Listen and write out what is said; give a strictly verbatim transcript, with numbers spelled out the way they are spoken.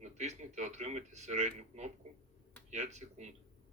Натисніть та утримайте середню кнопку п'ять секунд.